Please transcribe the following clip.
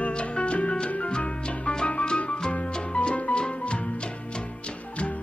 (no speech)